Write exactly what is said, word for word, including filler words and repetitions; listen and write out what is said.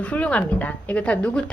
훌륭합니다. 이거 다 누구